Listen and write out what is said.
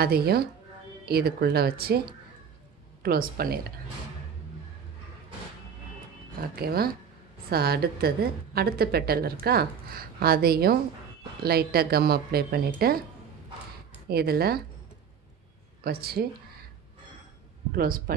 அதையும் இதுக்குள்ளே வச்சு க்ளோஸ் பண்ணிடுறேன். ஓகேவா? ஸோ அடுத்தது அடுத்த பெட்டல் இருக்கா, அதையும் லைட்டாக கம் அப்ளை பண்ணிவிட்டு இதில் வச்சு க்ளோஸ் பண்ணி.